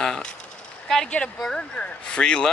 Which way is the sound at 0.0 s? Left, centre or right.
Centre.